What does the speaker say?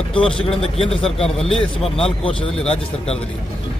10 ವರ್ಷಗಳಿಂದ ಕೇಂದ್ರ ಸರ್ಕಾರದಲ್ಲಿ, ಸುಮಾರು 4 ವರ್ಷದಲ್ಲಿ ರಾಜ್ಯ ಸರ್ಕಾರದಲ್ಲಿ.